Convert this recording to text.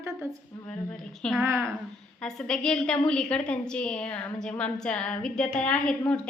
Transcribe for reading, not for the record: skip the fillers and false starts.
बरोबर आहे. हा. असं त्या गेल त्या मुलीकडे त्यांची म्हणजे आमच्या विद्याताई आहेत मोठ्या.